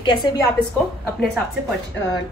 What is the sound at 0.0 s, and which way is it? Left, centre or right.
Speech, centre.